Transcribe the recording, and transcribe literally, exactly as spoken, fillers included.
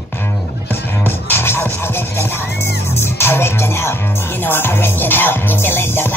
Original, original, you know I'm original. You feeling the